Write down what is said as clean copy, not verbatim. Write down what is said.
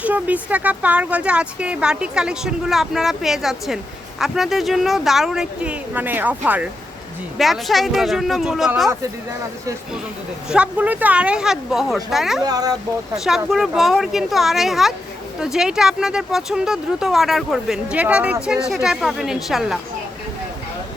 120 টাকা পার গজে আজকে এই বাটিক কালেকশনগুলো আপনারা পেয়ে যাচ্ছেন। আপনাদের জন্য দারুণ একটি মানে অফার ব্যবসায়ীদের জন্য মূলত। ডিজাইন আছে, শেষ পর্যন্ত দেখবেন। সবগুলো তো 2.5 হাত বহর, তাই না? সবগুলো 2.5 হাত বহর থাকছে। সবগুলো বহর কিন্তু 2.5 হাত। তো যেইটা আপনাদের পছন্দ দ্রুত অর্ডার করবেন, যেটা দেখছেন সেটাই পাবেন ইনশাল্লাহ।